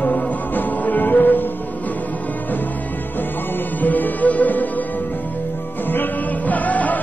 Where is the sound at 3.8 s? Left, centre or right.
Left.